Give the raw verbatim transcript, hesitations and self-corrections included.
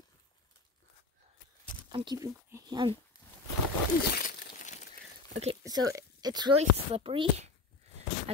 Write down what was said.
I'm keeping my hand. Okay, so it's really slippery.